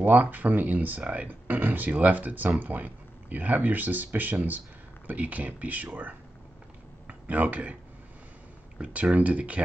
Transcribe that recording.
Locked from the inside. She left at some point. You have your suspicions, but you can't be sure. Okay. Return to the